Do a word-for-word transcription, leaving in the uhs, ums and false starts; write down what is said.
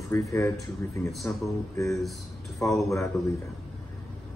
Reefhead to Reefing It Simple is to follow what I believe in.